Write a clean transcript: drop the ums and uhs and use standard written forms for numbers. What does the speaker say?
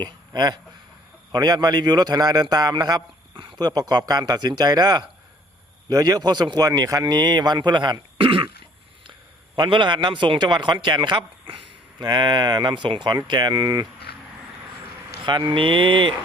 อ่ะ ขออนุญาตมารีวิวรถไถนาเดินตามนะครับ เพื่อประกอบการตัดสินใจเด้อ เหลือเยอะพอสมควรนี่คันนี้วันพฤหัส วันพฤหัสนำส่งจังหวัดขอนแก่นครับ นำส่งขอนแก่น คันนี้